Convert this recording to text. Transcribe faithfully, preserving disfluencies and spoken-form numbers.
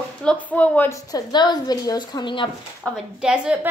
Look forward to those videos coming up of a desert.